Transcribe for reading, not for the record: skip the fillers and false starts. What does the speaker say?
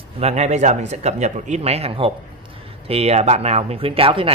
Và ngay bây giờ mình sẽ cập nhật một ít máy hàng hộp. Thì bạn nào mình khuyến cáo thế này.